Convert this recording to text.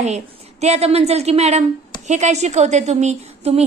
आहे. ते आता म्हणचाल की मॅडम, हे काय शिकवते तुम्ही? तुम्ही.